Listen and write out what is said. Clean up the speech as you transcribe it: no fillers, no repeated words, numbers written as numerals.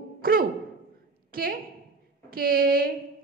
Crew. K. K.